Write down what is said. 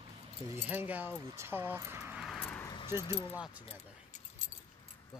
So we hang out, we talk, just do a lot together. But